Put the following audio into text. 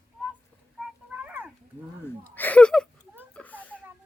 হুম।